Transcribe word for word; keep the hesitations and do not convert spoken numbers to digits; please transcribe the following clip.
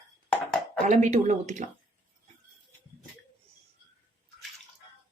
அலம்பிட்டு உள்ளே ஊற்றிக்கலாம்.